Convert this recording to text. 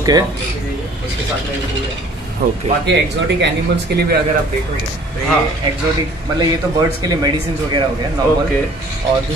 उसके साथ में फूड है। बाकी एक्सोटिक एनिमल्स के लिए भी अगर आप देखोगे तो ये एक्सोटिक मतलब ये तो बर्ड्स के लिए मेडिसिन वगैरह हो गया नॉर्मल। और।